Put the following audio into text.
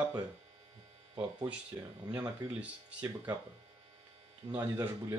По почте, у меня накрылись все бэкапы. Но они даже были.